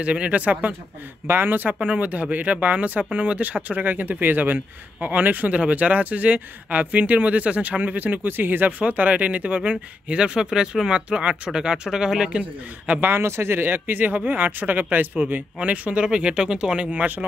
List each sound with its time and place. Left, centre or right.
0.0 s speech: right
1.2 s speech: right; by 12.4 s centre
12.4 s speech: right
13.2 s speech: right